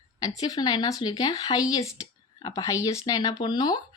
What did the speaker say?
ஹெச்சிஎஃப்ல நான் என்ன சொல்லியிருக்கேன்? ஹையஸ்ட். அப்போ ஹையஸ்ட்னா என்ன பண்ணணும்?